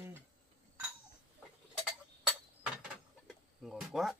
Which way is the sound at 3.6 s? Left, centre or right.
Centre.